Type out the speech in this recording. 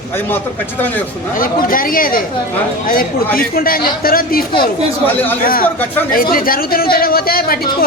అది మాత్రం ఖచ్చితంగా చేస్తున్నా. అది ఎప్పుడు జరిగేది? అది ఎప్పుడు తీసుకుంటా అని చెప్తారో తీసుకోరు. వాళ్ళు తీసుకోరు, ఖచ్చితంగా. ఇట్లా జరుగుతూనే ఉంటేనే పోతే పట్టించుకోరు.